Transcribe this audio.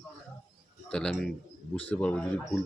তাহলে আমি বুঝতে পারবো। যদি ভুল।